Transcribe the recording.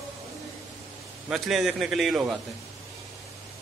मछलियाँ देखने के लिए लोग आते हैं।